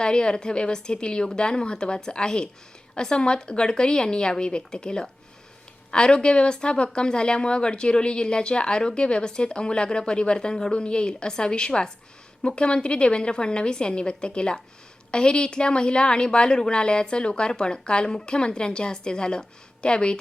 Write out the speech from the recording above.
अर्थव्यवस्थेतील योगदान महत्त्वाचं आहे, असं मत गडकरी यांनी यावेळी व्यक्त केलं. आरोग्य व्यवस्था भक्कम झाल्यामुळं गडचिरोली जिल्ह्याच्या आरोग्य व्यवस्थेत आमूलाग्र परिवर्तन घडून येईल, असा विश्वास मुख्यमंत्री देवेंद्र फडणवीस यांनी व्यक्त केला. अहेरी इथल्या महिला आणि बाल रुग्णालयाचं लोकार्पण काल मुख्यमंत्र्यांच्या हस्ते झालं. त्यावेळी.